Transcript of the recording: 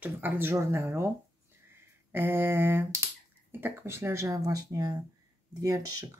Czy w Art Journalu. I tak myślę, że właśnie 2-3.